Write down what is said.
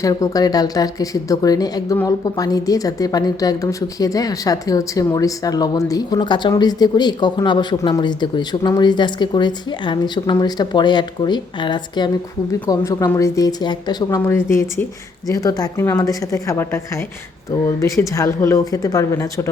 Pressure কুকারে ডালটা আর কি সিদ্ধ করে নিই একদম অল্প পানি দিয়ে, যাতে পানিটা একদম শুকিয়ে যায়। আর সাথে হচ্ছে মরিচ আর লবণ দিই। কখনো কাঁচা মরিচ দিয়ে করি, কখনো আবার শুকনা মরিচ দিয়ে করি। শুকনা মরিচ দিয়ে আজকে করেছি, আর আমি শুকনা মরিচটা পরে অ্যাড করি। আর আজকে আমি খুবই কম শুকনা মরিচ দিয়েছি, একটা শুকনা মরিচ দিয়েছি, যেহেতু তাকনিম আমাদের সাথে খাবারটা খায়, তো বেশি ঝাল হলেও খেতে পারবে না ছোট।